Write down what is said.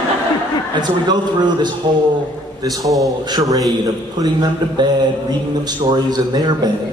And so we go through this whole charade of putting them to bed, reading them stories in their bed.